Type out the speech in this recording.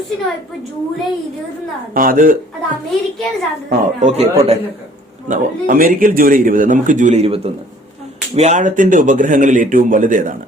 ഇപ്പൊ ജൂലൈ 20. അത് അത് അമേരിക്കയുടെ ചാന്ദ്രദിനമാണ്. ഓക്കെ, പോട്ടെ. അമേരിക്കയിൽ ജൂലൈ 20, നമുക്ക് ജൂലൈ 21. വ്യാഴത്തിന്റെ ഉപഗ്രഹങ്ങളിൽ ഏറ്റവും വലുത് ഏതാണ്?